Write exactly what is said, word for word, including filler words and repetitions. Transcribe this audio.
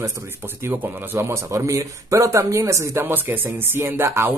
Nuestro dispositivo cuando nos vamos a dormir, pero también necesitamos que se encienda a